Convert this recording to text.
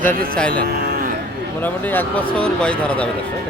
চাইলেন মোটামুটি 1 বছর বয়স ধরা যাবে দর্শক।